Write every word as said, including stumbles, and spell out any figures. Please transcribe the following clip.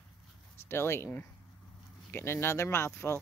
Still eating. Getting another mouthful.